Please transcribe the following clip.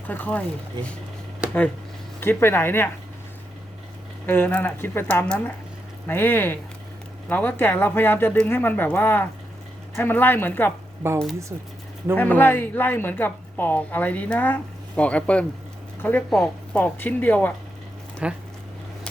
ค่อยๆ เฮ้ย คิดไปไหนเนี่ย เออ นั่นแหละคิดไปตามนั้นแหละนี่ เราก็แกะเราพยายามจะดึงให้มันแบบว่า ให้มันไล่เหมือนกับ เบาที่สุดนุ่ม ให้มันไล่เหมือนกับปอกอะไรดีนะ ปอกแอปเปิล เขาเรียกปอกชิ้นเดียวอะ ฮะ